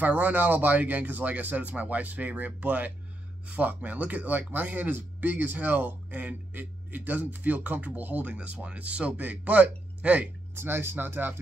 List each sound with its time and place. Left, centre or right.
0.0 s speech: right
10.5 s speech: right